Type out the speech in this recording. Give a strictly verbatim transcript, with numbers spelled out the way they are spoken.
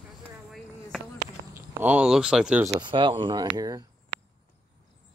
Oh, it looks like there's a fountain right here.